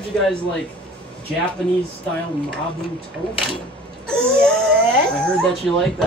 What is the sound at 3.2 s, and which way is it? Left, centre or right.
Speech, centre.